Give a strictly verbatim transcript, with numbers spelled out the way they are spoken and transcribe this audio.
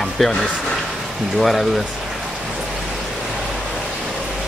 Campeones, sin lugar a dudas.